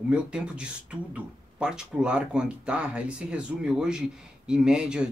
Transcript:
O meu tempo de estudo particular com a guitarra, ele se resume hoje em média